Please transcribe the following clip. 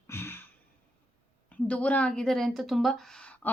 ದೂರ ಆಗಿದ್ದಾರೆ ಅಂತ ತುಂಬ.